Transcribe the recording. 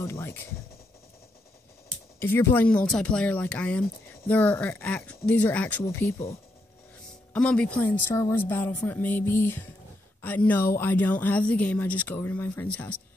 Like, if you're playing multiplayer like I am, these are actual people. I'm gonna be playing Star Wars Battlefront maybe. No, I don't have the game. I just go over to my friend's house.